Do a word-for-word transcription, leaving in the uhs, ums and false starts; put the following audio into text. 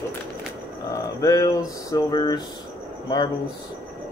Uh, veils, silvers, marbles.